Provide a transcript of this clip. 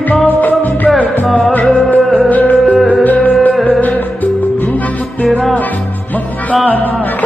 मौसम बहका है, रूप तेरा मस्ताना।